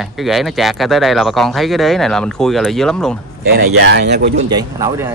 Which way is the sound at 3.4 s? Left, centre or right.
Right.